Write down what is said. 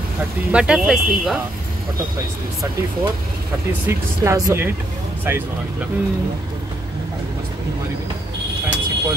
30. Butterfly sleeve? Butterfly sleeve, 34, 36, Palazzo. 38 size வரும் இதில். இந்த மாதிரி ஃபேன்சி.